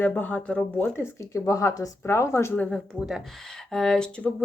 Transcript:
Багато роботи, скільки багато справ важливих буде, що ви